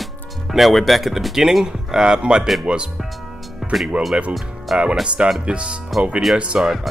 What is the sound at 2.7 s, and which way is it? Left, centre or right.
Speech, right.